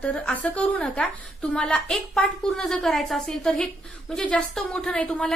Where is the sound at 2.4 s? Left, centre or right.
Centre.